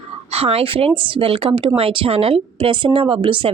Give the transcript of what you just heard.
Hi friends, welcome to my channel Prasanna Bablu.